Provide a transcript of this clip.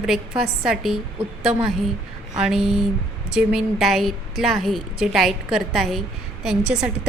ब्रेकफास्टसाठी उत्तम आहे आणि जे मेन डाएटला आहे, जे डाएट करत आहे त्यांच्यासाठी.